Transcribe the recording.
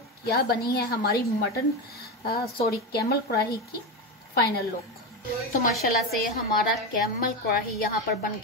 क्या बनी है हमारी कैमल कड़ाही की फाइनल लुक। तो माशाल्लाह से हमारा कैमल कड़ाही यहाँ पर बन।